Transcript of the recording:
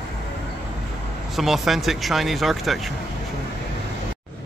Some authentic Chinese architecture.